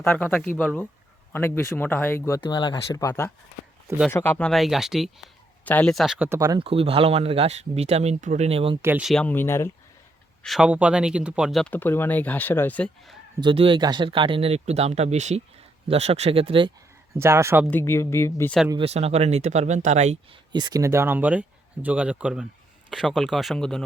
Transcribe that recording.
পাতার কথা কি বলবো, অনেক বেশি মোটা হয় এই গুয়াতেমালা ঘাসের পাতা। তো দর্শক, আপনারা এই ঘাসটি চাইলে চাষ করতে পারেন, খুবই ভালো মানের ঘাস। ভিটামিন, প্রোটিন এবং ক্যালসিয়াম, মিনারেল সব উপাদানই কিন্তু পর্যাপ্ত পরিমাণে এই ঘাসে রয়েছে। যদিও এই ঘাসের কাটিনের একটু দামটা বেশি। দর্শক, সেক্ষেত্রে যারা সব দিক বিচার বিবেচনা করে নিতে পারবেন তারাই স্ক্রিনে দেওয়া নম্বরে যোগাযোগ করবেন। সকলকে অসংখ্য ধন্যবাদ।